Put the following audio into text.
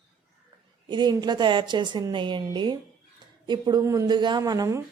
ఇది ఇంట్లో తయారు చేసిన నెయ్యి అండి. ఇప్పుడు ముందుగా మనం